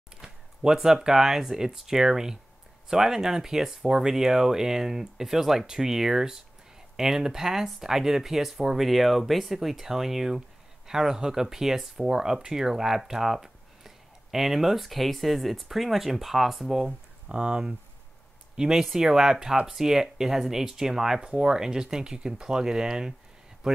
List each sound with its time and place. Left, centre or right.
0.2 s speech: centre
17.3 s a man's voice: centre